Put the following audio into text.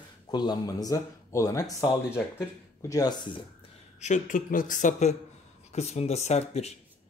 kullanmanıza olanak sağlayacaktır bu cihaz size. Şu tutma sapı kısmında sert bir